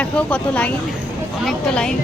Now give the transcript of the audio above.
দেখো কত লাইন, অনেকটা লাইন।